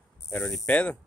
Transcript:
Pero ni pedo.